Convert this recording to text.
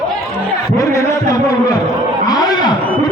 பொருள் எல்லாத்தையும் அப்புறம் விடுவார். ஆளுங்க.